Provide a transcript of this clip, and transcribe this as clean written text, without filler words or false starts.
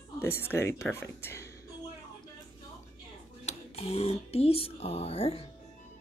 This is gonna be perfect. And these are